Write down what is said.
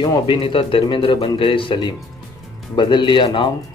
क्यों अभिनेता धर्मेंद्र बन गए सलीम, बदल लिया नाम।